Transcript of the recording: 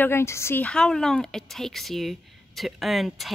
You're going to see how long it takes you to earn